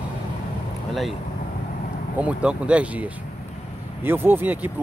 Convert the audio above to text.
Olha aí como estão com 10 dias. E eu vou vir aqui pro